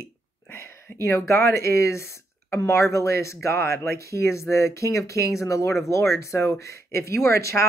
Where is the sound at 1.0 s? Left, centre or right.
Left.